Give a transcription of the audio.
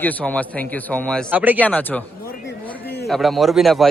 You so much, thank you so much. આપણે ક્યાં ના છો? આપણા મોરબીના ભાઈ.